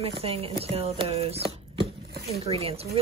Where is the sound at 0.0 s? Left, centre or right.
Right.